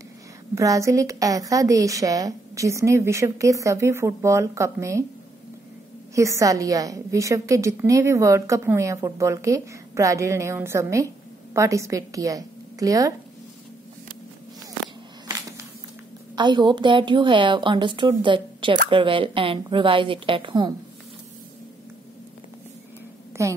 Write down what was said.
Brazil एक ऐसा देश है जिसने विश्व के सभी फुटबॉल कप में हिस्सा लिया है। विश्व के जितने भी वर्ल्ड कप हुए हैं फुटबॉल के, ब्राजील ने उन सब में पार्टिसिपेट किया है। Clear? I hope that you have understood the chapter well and revise it at home. Thank.